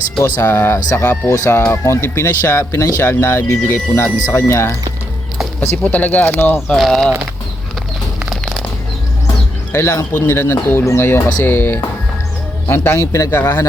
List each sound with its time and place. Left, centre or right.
0.3 s speech: left
1.0 s speech: left
5.5 s speech: left
6.7 s speech: centre
9.7 s speech: left